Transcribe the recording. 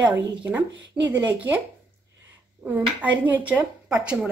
ആയിരിക്കണം. ഇനി ഇതിലേക്ക് അരിഞ്ഞു വെച്ച പച്ചമുളക്.